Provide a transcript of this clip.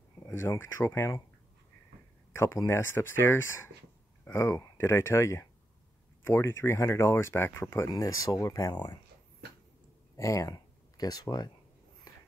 A zone control panel. Couple nests upstairs. Oh, did I tell you? $4,300 back for putting this solar panel in. And guess what?